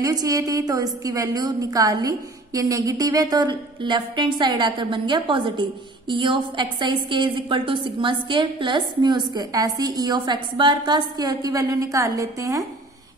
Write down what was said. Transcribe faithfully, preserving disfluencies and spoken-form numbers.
चाहिए थी तो इसकी वैल्यू निकाल ली। ये नेगेटिव है तो left hand side आकर बन गया positive. E of x i square is equal to sigma square plus mu square. ऐसी ई ऑफ एक्स बार का स्क्वायर की वैल्यू निकाल लेते हैं।